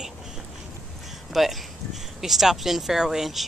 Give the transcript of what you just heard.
But we stopped in Fareway and she